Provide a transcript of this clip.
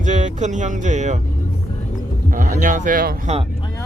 큰 형제예요. 아, 안녕하세요.